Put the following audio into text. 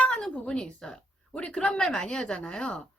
해당하는 부분이 있어요. 우리 그런 말 많이 하잖아요.